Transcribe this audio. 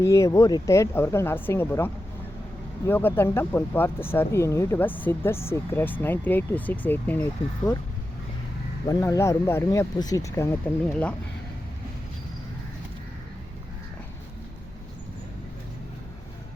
VAO retired அவர்கள், நரசிங்கபுரம். யோகதண்டம் பொன் பார்த்த சாரதி. என் YouTuber Siddhar secrets 9382689814. வண்ணம்லாம் ரொம்ப அருமையாக பூசிகிட்டு இருக்காங்க தம்பிங்கெல்லாம்.